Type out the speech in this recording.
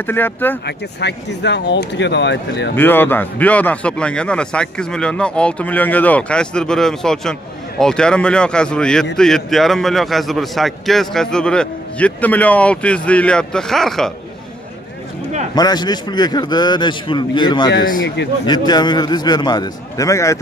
Aytilyapti? Aka, 8 dan 6 ga aytilyapti. Bu yoqdan hisoblanganda mana 8 milliondan 6 millionga to'g'ri. Qaysidir biri misol uchun 6,5 million, qaysidir biri 7, 7,5 million, qaysidir biri 8, qaysidir biri 7 million 600 deyilyapti. Har xil. Mana shu nechi pulga kirdi, nechi pul bermadingiz? 7,5 ga kirdi. 7,5 ga kirdingiz, bermadingiz. Demak,.